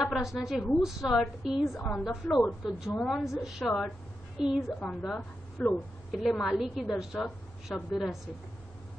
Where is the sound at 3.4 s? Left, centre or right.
Centre.